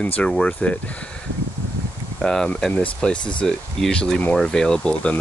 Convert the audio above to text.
Are worth it. And this place is usually more available than